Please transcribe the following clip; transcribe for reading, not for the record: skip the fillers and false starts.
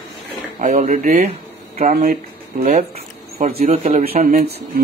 I already turn it left for zero calibration, means.